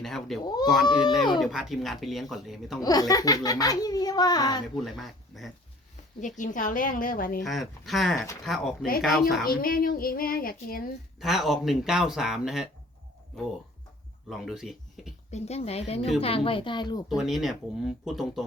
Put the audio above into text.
นะครับ เดี๋ยวก่อนอื่นเลยเดี๋ยวพาทีมงานไปเลี้ยงก่อนเลย ไม่ต้องอะไรพูดอะไรมาก อีนี่ว่า ไม่พูดอะไรมากนะฮะ อย่ากินข้าวแรงเด้อบัดนี้ ถ้าออก 193 ยกอีกแน่ยกอีกแน่อยากเห็น ถ้าออก193นะฮะ โอ้ ลองดูสิ เป็นจังไดเดี๋ยวยกค้างไว้ถ่ายรูป ตัวนี้เนี่ยผมพูดตรงๆ